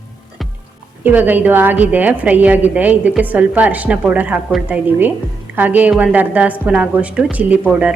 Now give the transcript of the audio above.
ಇವಾಗ ಇದು ಆಗಿದೆ, ಫ್ರೈ ಆಗಿದೆ. ಇದಕ್ಕೆ ಸ್ವಲ್ಪ ಅರಿಶಿನ ಪೌಡರ್ ಹಾಕ್ಕೊಳ್ತಾ ಇದ್ದೀವಿ. ಹಾಗೆ ಒಂದು ಅರ್ಧ ಸ್ಪೂನ್ ಆಗುವಷ್ಟು ಚಿಲ್ಲಿ ಪೌಡರ್.